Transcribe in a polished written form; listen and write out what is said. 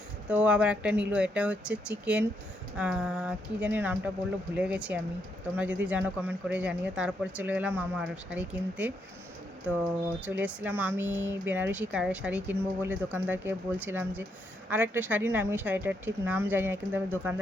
তো আবার একটা নিল, এটা হচ্ছে চিকেন, কি জানি নামটা বললো, ভুলে গেছি আমি, তোমরা যদি জানো কমেন্ট করে জানিও। তারপর চলে গেলাম আমার শাড়ি কিনতে। তো চলে এসেছিলাম আমি বেনারসি শাড়ি কিনবো বলে দোকানদারকে বলছিলাম যে আর একটা শাড়ি না, আমি শাড়িটার ঠিক নাম জানি না, কিন্তু আমি দোকানদার।